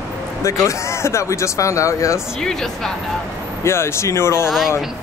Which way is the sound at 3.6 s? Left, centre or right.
Left.